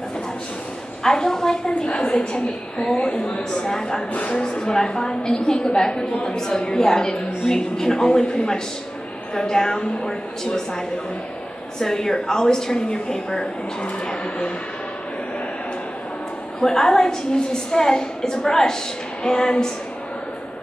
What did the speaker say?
Patch. I don't like them because they tend to pull and snag on papers is what I find. And you can't go backwards with them, so you're limited in your range of You can only pretty much go down or to a side with them. So you're always turning your paper and turning everything. What I like to use instead is a brush, and